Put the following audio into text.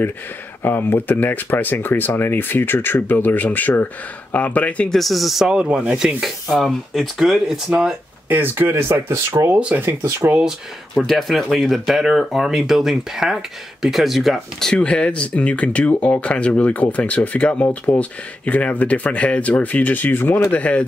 With the next price increase on any future troop builders, I'm sure. But I think this is a solid one. I think it's good. It's not as good as like the Skrulls. I think the Skrulls were definitely the better army building pack because you got two heads and you can do all kinds of really cool things. So if you got multiples, you can have the different heads, or if you just use one of the heads,